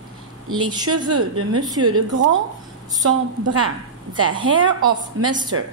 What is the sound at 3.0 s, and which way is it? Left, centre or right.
A woman's voice, right.